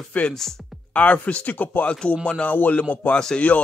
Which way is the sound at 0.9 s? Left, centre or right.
Left.